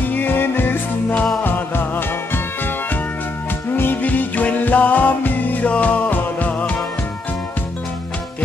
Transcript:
Tienes nada, ni brillo en la mirada.